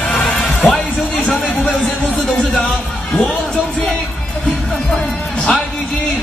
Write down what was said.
华谊兄弟传媒股份有限公司董事长王中军，IDG。